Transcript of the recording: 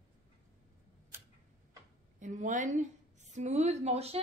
In one smooth motion.